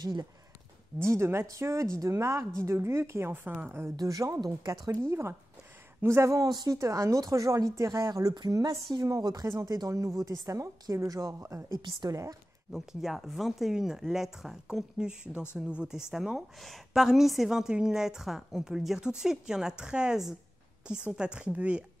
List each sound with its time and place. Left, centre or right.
0.0 s a woman's voice: right
1.1 s speech: right
3.9 s a woman's voice: right
6.0 s speech: right
6.5 s a woman's voice: right
6.8 s a woman's voice: right
8.1 s a woman's voice: right
12.7 s a woman's voice: centre